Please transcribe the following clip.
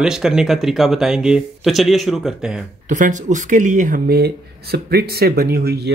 Polish करने का तरीका बताएंगे। तो चलिए शुरू करते हैं। तो फ्रेंड्स, उसके लिए हमें स्प्रिट से बनी हुई ये